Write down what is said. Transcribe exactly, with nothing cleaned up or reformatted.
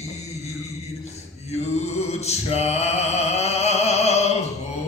Your child.